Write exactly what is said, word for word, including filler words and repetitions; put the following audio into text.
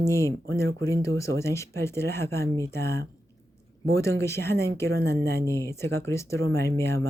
님, 오늘 고린도후서 오 장 십팔 절을 하가합니다. 모든 것이 하나님께로 났나니 저가 그리스도로 말미암아.